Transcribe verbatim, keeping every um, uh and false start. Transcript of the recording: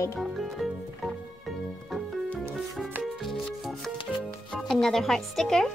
Another heart sticker.